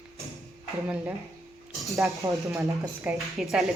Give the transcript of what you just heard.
तर म्हणलं दाखवा तुम्हाला कसं काय हे चालत.